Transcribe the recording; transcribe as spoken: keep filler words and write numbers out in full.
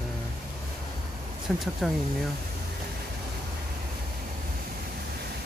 선착장이 있네요.